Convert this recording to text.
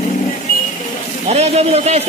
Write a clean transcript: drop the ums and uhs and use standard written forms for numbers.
अरे जो भी होता है।